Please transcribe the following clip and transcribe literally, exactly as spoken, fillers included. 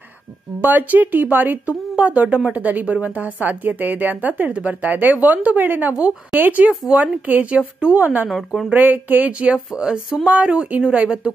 Budget ಈ ಬಾರಿ ತುಂಬಾ ದೊಡ್ಡ ಮಟ್ಟದಲ್ಲಿ ಬರುವಂತಹ ಸಾಧ್ಯತೆ ಇದೆ ಅಂತ ತಿಳಿದು ಬರ್ತಾ ಇದೆ. ಒಂದು ವೇಳೆ ನಾವು KGF one, KGF two ಅನ್ನ ನೋಡ್ಕೊಂಡ್ರೆ ಕೆಜಿಎಫ್ ಸುಮಾರು ಇನ್ನೂರ ಐವತ್ತು.